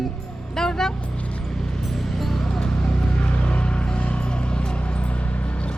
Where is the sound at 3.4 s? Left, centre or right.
Left.